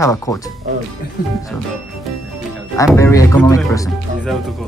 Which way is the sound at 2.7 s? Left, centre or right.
Centre.